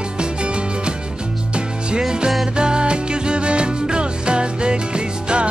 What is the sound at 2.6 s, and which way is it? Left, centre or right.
Music, right.